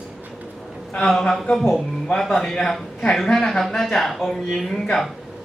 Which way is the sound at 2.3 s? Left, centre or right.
Centre.